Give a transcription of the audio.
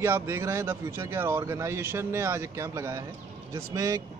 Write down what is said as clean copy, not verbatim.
आप देख रहे हैं the future care organisation ने आज एक कैंप लगाया है जिसमें